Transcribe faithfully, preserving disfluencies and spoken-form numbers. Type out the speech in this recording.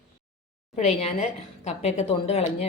അപ്പോഴേ ഞാൻ കപ്പയൊക്കെ തൊണ്ട് കളഞ്ഞ്.